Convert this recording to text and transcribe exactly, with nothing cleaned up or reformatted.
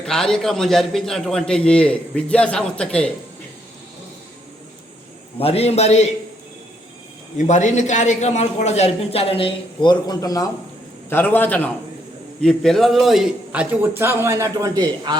కార్యక్రమం జరిపించినటువంటి ఈ విద్యా సంస్థకి మరీ మరీ ఈ మరిన్ని కార్యక్రమాలు కూడా జరిపించాలని కోరుకుంటున్నాం. తర్వాతను ఈ పిల్లల్లో ఈ అతి ఉత్సాహమైనటువంటి ఆ.